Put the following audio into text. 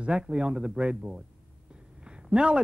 Exactly onto the breadboard. Now